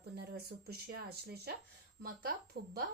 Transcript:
Punarvasu, Pushya, Ashlesha, Makha, Pubba,